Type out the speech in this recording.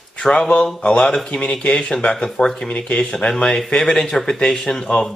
Travel, a lot of communication, back and forth communication, and my favorite interpretation of